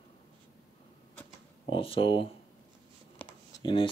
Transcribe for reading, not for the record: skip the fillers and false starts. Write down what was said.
Also in a